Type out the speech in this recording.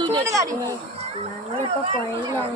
ഞങ്ങളിപ്പോൾ പുഴയിലാണ്.